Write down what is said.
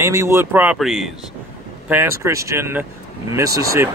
Mamiewood Properties, Pass Christian, Mississippi.